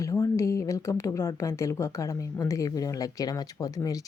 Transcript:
Hello అండి, welcome to broad point Telugu academy. ముందుగా ఈ వీడియోని లైక్ చేయడం మర్చిపోవద్దు. మీరు.